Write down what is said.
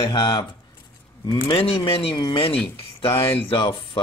They have many, many, many styles of